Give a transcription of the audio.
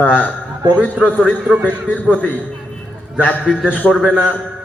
পবিত্র চরিত্র ব্যক্তির প্রতি জাত বিদ্বেষ করবে না।